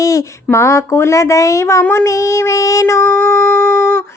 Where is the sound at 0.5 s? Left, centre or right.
Left.